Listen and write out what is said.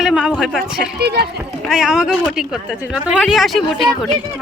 মা ভয় পাচ্ছে, তাই আমাকেও বোটিং করতে হচ্ছে। যতবারই আসি বোটিং করি।